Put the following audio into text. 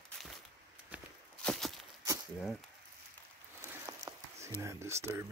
See that? See that disturbance?